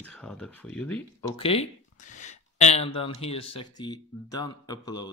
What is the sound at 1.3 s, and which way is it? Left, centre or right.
Speech, centre.